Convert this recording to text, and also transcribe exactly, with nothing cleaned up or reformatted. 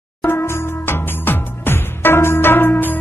(no speech)